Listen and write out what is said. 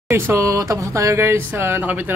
Okay, so tapos na tayo guys. Nakabit na.